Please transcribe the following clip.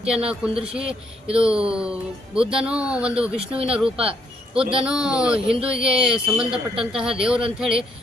ಮೂರ್ತಿಯನ್ನು ಕುಂದಿರಿಸಿ, ಇದು ಬುದ್ಧನು ಒಂದು ವಿಷ್ಣುವಿನ ರೂಪ, ಬುದ್ಧನು ಹಿಂದೂವಿಗೆ ಸಂಬಂಧಪಟ್ಟಂತಹ ದೇವರು ಅಂಥೇಳಿ.